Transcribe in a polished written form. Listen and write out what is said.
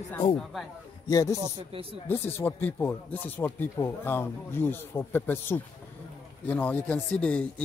Oh, yeah, this is what people use for pepper soup. You know, you can see the.